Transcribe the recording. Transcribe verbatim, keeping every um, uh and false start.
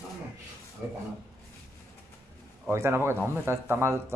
A ver cuándo. Ahorita no, porque no, hombre, está, está más.